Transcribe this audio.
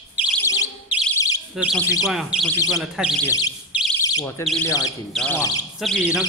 这充气罐啊，充气罐的太极点。哇，这力量还挺大。哇，这比那。